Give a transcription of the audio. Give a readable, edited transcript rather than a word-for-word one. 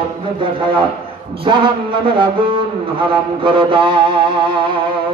দেখায়া জাহান্নামের আগুন হারাম করে দাও।